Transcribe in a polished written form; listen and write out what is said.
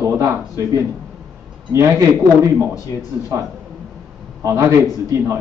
多大随便你，你还可以过滤某些字串，好，它可以指定哈。